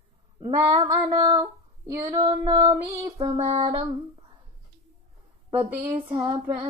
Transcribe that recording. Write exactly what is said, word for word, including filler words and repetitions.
Ma'am, I know you don't know me from Adam, but these handprints.